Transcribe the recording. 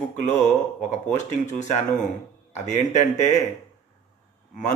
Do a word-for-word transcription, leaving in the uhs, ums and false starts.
బుక్లో ఒక పోస్టింగ్ చూశాను. అదేంటంటే.